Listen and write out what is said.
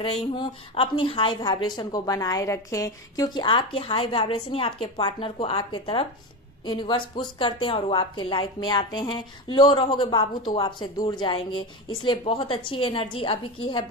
रही हूँ, अपनी हाई वाइब्रेशन को बनाए रखें, क्योंकि आपके हाई वाइब्रेशन ही आपके पार्टनर को आपके तरफ यूनिवर्स पुश करते हैं और वो आपके लाइफ में आते हैं। लो रहोगे बाबू तो वो आपसे दूर जाएंगे। इसलिए बहुत अच्छी एनर्जी अभी की है।